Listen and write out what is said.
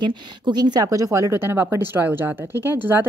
Cooking से आपका जो फॉलेट होता है ना वो आपका डिस्ट्रॉय हो जाता है, ठीक है। जो ज़्यादातर।